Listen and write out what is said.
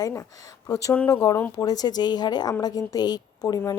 তাই না? প্রচণ্ড গরম পড়েছে যেই হারে, আমরা কিন্তু এই পরিমাণে।